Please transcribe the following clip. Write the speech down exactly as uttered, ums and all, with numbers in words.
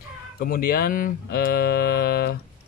Kemudian eh,